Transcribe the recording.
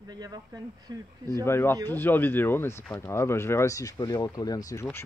Il va y avoir plein de Il va y avoir plusieurs vidéos, mais c'est pas grave. Je verrai si je peux les recoller un de ces jours. Je suis